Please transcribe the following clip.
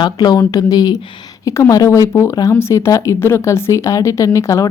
షాక్లో ఉంటుంది. ఇక మరోవైపు రామ్ సీత ఇద్దరు కలిసి ఆడిటర్ని కలవడానికి.